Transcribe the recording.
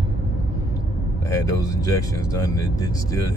I had those injections done and it still